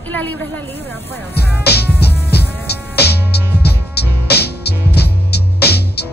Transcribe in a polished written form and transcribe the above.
Y la libra es la libra, pues, o sea.